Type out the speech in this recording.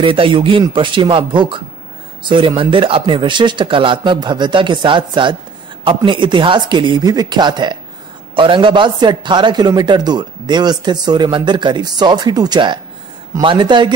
त्रेता युगीन पश्चिमाभिमुख सूर्य मंदिर अपने विशिष्ट कलात्मक भव्यता के साथ साथ अपने इतिहास के लिए भी विख्यात है। औरंगाबाद से 18 किलोमीटर दूर देव स्थित सूर्य मंदिर करीब 100 फीट ऊंचा है। मान्यता है कि